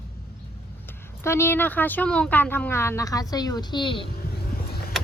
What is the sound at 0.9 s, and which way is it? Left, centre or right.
Speech, centre.